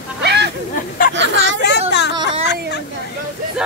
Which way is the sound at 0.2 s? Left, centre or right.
Right.